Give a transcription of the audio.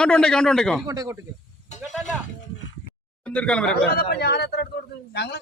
അങ്ങോട്ടുണ്ടേക്കോ, അങ്ങോട്ടുണ്ടേക്കോ. എന്തെടുക്കാനും വരെ. ഞാൻ എത്ര എടുത്തു കൊടുത്തു? ഞങ്ങൾ.